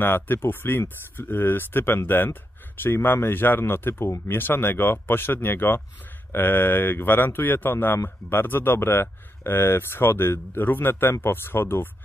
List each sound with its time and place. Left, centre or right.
0.0 s speech: left